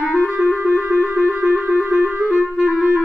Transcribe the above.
(no speech)